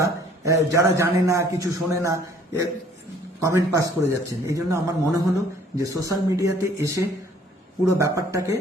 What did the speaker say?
যারা জানে না, কিছু শোনে না, কমেন্ট পাস করে যাচ্ছেন। এই জন্য আমার মনে হলো যে সোশ্যাল মিডিয়াতে এসে পুরো ব্যাপারটাকে।